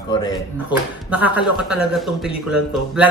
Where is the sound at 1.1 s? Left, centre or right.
Centre.